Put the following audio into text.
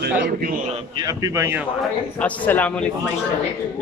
ये अपनी भाई हैं हमारे। अस्सलाम वालेकुम भाई।